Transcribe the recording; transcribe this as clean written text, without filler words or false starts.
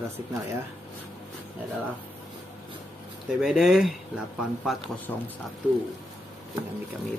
Signal ya. Ini adalah TBD 8401 dengan Mikami.